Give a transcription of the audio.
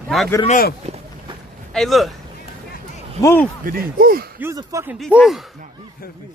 Not good enough. Hey, look. Move. Good D. Use a fucking D.